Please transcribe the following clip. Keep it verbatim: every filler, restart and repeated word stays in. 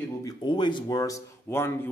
It will be always worth one.